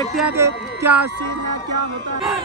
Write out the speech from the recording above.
देखते हैं कि क्या सीन है, क्या होता है।